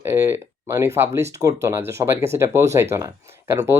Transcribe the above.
মানে পাবলিশ করতো না, যে সবার কাছে এটা পৌঁছাইতো না, কারণ।